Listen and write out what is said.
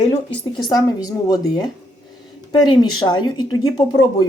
І стільки саме візьму води, перемішаю і тоді попробую.